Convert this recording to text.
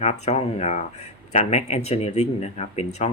ครับช่อง จารย์แม็ก Engineering นะครับเป็นช่อง